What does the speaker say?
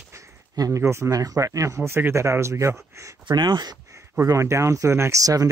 and go from there. But you know, we'll figure that out as we go. For now, we're going down for the next 7